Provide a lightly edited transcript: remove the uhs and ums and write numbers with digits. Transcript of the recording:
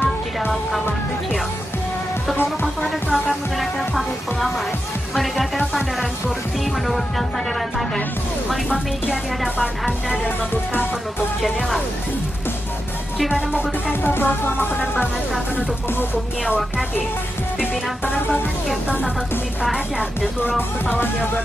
Di dalam kamar kecil. Sebelum lepas landas, silakan mengenakan sabuk pengaman, menegakkan sandaran kursi, menurunkan sandaran tangan, melipat meja di hadapan Anda dan membuka penutup jendela. Jika Anda membutuhkan bantuan selama penerbangan, silakan untuk menghubungi awak kabin. Pimpinan penerbangan Kapten Tata Sumitra Adam dan seluruh pesawat yang.